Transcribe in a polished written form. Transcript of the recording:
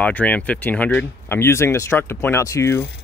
Dodge Ram 1500. I'm using this truck to point out to you